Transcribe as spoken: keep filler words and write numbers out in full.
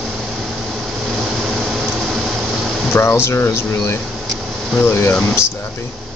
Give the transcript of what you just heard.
Browser is really, really um, snappy.